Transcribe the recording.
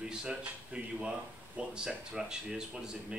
Research, who you are, what the sector actually is, what does it mean.